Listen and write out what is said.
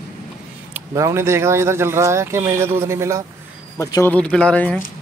Brownie देख रहा है इधर चल रहा है कि मुझे दूध नहीं मिला, बच्चों को दूध पिला रहे हैं।